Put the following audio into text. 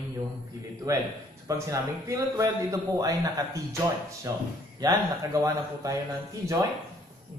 Yung fillet weld. So pag sinabing fillet weld, ito po ay naka T-joint. So, yan, nakagawa na po tayo ng T-joint.